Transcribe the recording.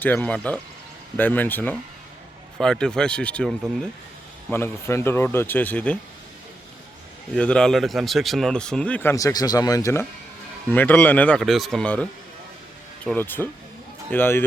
అనమాట. డైమెన్షను 45-60 ఉంటుంది. మనకు ఫ్రంట్ రోడ్డు వచ్చేసి ఇది. ఎదురు ఆల్రెడీ కన్స్ట్రక్షన్ నడుస్తుంది. కన్స్ట్రక్షన్ సంబంధించిన మెటీరియల్ అనేది అక్కడ వేసుకున్నారు, చూడొచ్చు. ఇది.